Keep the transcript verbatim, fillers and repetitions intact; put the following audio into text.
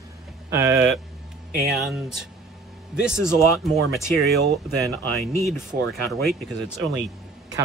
Uh, and this is a lot more material than I need for a counterweight because it's only